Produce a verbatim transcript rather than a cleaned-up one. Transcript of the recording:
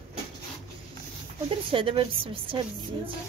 ودرتها دابا بسبستها بالزيت.